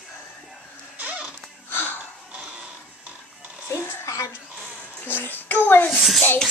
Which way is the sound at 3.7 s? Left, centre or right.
Left.